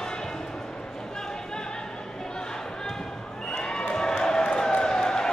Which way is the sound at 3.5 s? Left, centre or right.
Centre.